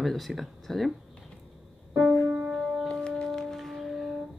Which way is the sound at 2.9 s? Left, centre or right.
Centre.